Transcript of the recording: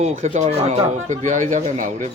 ও খেতে পারবে না, ওকে দেওয়াই যাবে না ওরে।